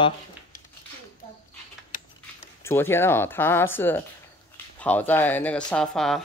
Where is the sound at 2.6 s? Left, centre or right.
Centre.